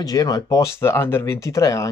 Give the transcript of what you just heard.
Genoa, il post under 23.